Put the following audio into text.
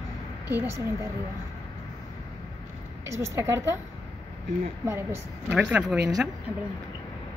Y la siguiente arriba. ¿Es vuestra carta? No. Vale, pues. A ver, que la enfoco bien esa. Ah, perdón.